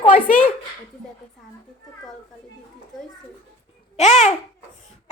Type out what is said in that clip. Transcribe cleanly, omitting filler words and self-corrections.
কইছি। এ।